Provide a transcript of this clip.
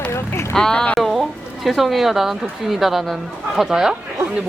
아, 죄송해요. 나는 독신이다라는 과자야? 언니.